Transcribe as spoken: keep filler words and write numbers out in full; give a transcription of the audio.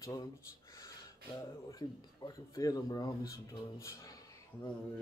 Sometimes. Uh, I can I can feel them around me sometimes. I don't really.